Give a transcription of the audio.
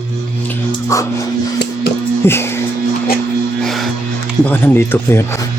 Baka nandito pa yun.